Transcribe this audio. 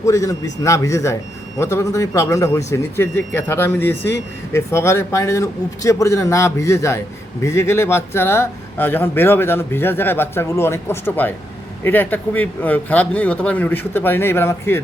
করে যেন না ভিজে যায়। গতবার কিন্তু আমি প্রবলেমটা হয়েছে, নিচের যে ক্যাথাটা আমি দিয়েছি এই ফগারের পানিটা যেন উপচে পড়ে যেন না ভিজে যায়। ভিজে গেলে বাচ্চারা যখন বেরোবে তখন ভেজার জায়গায় বাচ্চাগুলো অনেক কষ্ট পায়। এটা একটা খুবই খারাপ জিনিস। গতবার আমি নোটিশ করতে পারি না, এবার আমার।